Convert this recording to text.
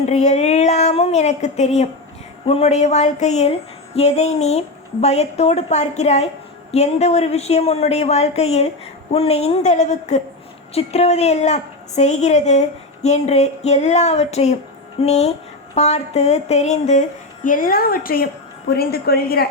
என்று எல்லாமும் எனக்கு தெரியும். உன்னுடைய வாழ்க்கையில் எதை நீ பயத்தோடு பார்க்கிறாய், எந்த ஒரு விஷயம் உன்னுடைய வாழ்க்கையில் உன்னை இந்த அளவுக்கு சித்திரவதையெல்லாம் செய்கிறது என்று எல்லாவற்றையும் நீ பார்த்து தெரிந்து எல்லாவற்றையும் புரிந்து கொள்கிறாய்.